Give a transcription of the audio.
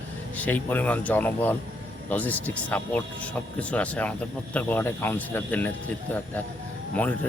সেই পরিমাণ জনবল, লজিস্টিক সাপোর্ট সব কিছু আছে। আমাদের প্রত্যেক ওয়ার্ডে কাউন্সিলরদের নেতৃত্ব একটা মনিটরিং।